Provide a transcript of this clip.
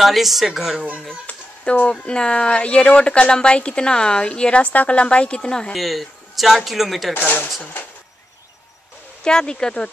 40 से घर होंगे। तो ये रोड का लंबाई कितना, ये रास्ता का लंबाई कितना है? ये 4 किलोमीटर का लमसम। क्या दिक्कत होती?